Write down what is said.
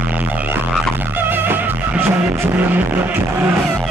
Giants in America.